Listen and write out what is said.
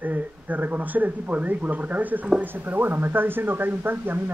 De reconocer el tipo de vehículo, porque a veces uno dice, pero bueno, me estás diciendo que hay un tanque y a mí me